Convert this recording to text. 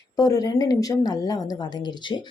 இப்போ ஒரு 2 நிமிஷம் நல்லா வந்து வதங்கிடுச்சு.